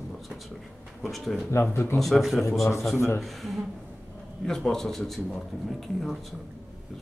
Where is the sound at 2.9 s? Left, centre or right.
Left.